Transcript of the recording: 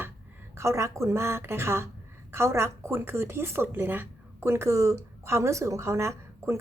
เขารักคุณมากนะคะ เขารักคุณคือที่สุดเลยนะ คุณคือความรู้สึกของเขานะ คุณ